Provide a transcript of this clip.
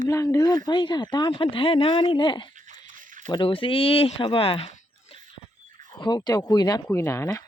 ำลังเดินไปค่ะ ตามคันแท่นานี่แหละ มาดูสิครับว่า เขาเจ้าคุยนะคุยหนานะ